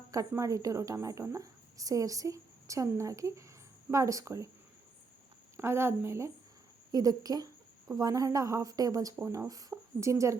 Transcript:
Cut ಮಾಡಿಟ್ಟಿರೋ ಟೊಮ್ಯಾಟೊನ ಸೇರಿಸಿ ಚೆನ್ನಾಗಿ ಬಾಡಿಸ್ಕೊಳ್ಳಿ. ಅದಾದಮೇಲೆ ಇದಕ್ಕೆ 1.5 tablespoon of ginger.